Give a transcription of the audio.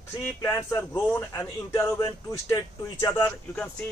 Three plants are grown and interwoven, twisted to each other. You can see.